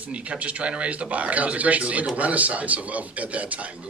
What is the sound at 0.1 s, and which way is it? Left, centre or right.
A man's voice, right.